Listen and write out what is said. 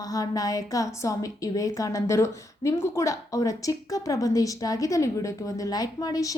ಮಹಾನ್ ನಾಯಕ ಸ್ವಾಮಿ ವಿವೇಕಾನಂದರು. ನಿಮಗೂ ಕೂಡ ಅವರ ಚಿಕ್ಕ ಪ್ರಬಂಧ ಇಷ್ಟ ಆಗಿದ್ದಲ್ಲಿ ವಿಡಿಯೋಕ್ಕೆ ಒಂದು ಲೈಕ್ ಮಾಡಿ.